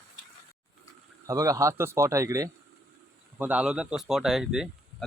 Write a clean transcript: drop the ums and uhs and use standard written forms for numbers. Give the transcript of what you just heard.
हा बघा, हाच तो स्पॉट आहे इकडे. आपण आलो ना, तो स्पॉट आहे इथे.